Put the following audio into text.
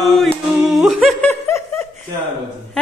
You. चलो जी।